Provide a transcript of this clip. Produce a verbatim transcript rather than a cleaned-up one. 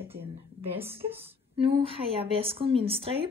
Den vaskes. Nu har jeg vasket min strikke.